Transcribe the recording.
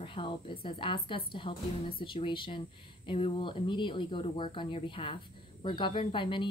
Help. It says, ask us to help you in this situation, and we will immediately go to work on your behalf. We're governed by many